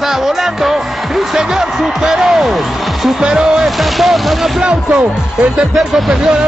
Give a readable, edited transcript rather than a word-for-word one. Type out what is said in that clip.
Volando, sí señor, superó esa poza, un aplauso. El tercer competidor.